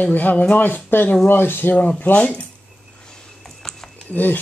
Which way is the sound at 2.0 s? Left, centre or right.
Left.